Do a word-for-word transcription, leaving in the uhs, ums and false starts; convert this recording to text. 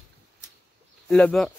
Là-bas.